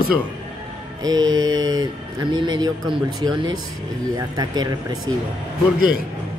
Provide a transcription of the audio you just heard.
A mí me dio convulsiones y ataque represivo. ¿Por qué?